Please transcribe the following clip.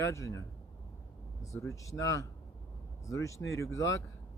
Спорядження, зручний рюкзак.